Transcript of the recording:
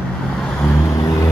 (no speech)